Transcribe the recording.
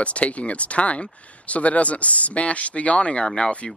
It's taking its time so that it doesn't smash the awning arm. Now, if you